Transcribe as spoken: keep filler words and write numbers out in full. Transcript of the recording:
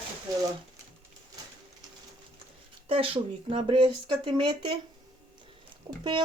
Купила те, що вікна бризкати мити. Купила.